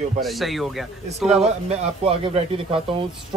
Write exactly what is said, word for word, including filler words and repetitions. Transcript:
ऊपर है ये। सही हो गया। तो इसके अलावा मैं आपको आगे वैरायटी दिखाता हूँ।